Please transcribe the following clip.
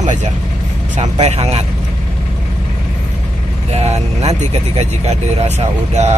Aja sampai hangat. Dan nanti ketika jika dirasa udah